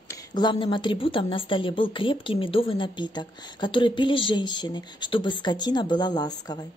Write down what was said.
Главным атрибутом на столе был крепкий медовый напиток, который пили женщины, чтобы скотина была ласковой.